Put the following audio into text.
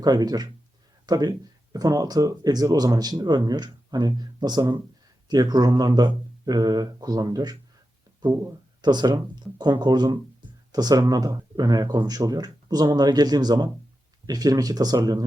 Kaybediyor. Tabi F-16 Excel o zaman için ölmüyor. Hani NASA'nın diğer programlarında kullanılıyor. Bu tasarım Concorde'un tasarımına da ön ayak olmuş oluyor. Bu zamanlara geldiğim zaman F-22 tasarlanıyor.